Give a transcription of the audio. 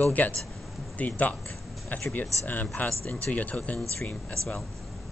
Will get the doc attribute passed into your TokenStream as well.